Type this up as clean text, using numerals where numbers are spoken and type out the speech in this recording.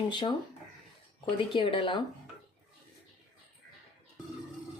நிமிஷம் கொதிக்க விடலாம்.